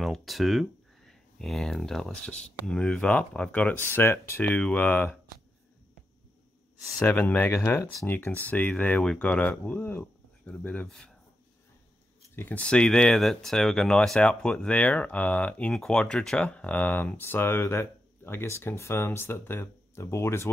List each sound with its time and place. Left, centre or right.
0.0 s speech: centre; by 4.5 s left
4.5 s speech: left
7.0 s speech: left
10.9 s speech: centre
12.5 s speech: centre
15.7 s speech: centre; by 20.4 s left